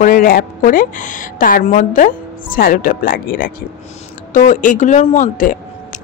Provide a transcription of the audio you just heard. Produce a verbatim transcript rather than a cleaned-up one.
করে র্যাপ করে তার মধ্যে স্যালোটেপ লাগিয়ে রাখি। তো এগুলোর মধ্যে।